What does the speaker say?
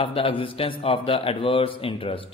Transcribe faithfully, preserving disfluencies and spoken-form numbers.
Of the existence of the adverse interest.